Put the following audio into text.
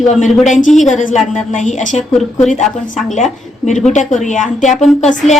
किंवा मिरगुड्यांचीही गरज लागणार नाही. अशा कुरकुरीत आपण चांगल्या मिरगुट्या करूया. आणि त्या आपण कसल्या